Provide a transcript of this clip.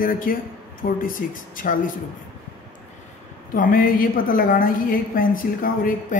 रखी है 46, 46 रुपये। तो हमें ये पता लगाना है कि एक पेंसिल का और एक पेन।